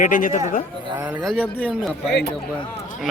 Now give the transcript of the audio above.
Rate ఏం చెప్తారు? చెప్తే.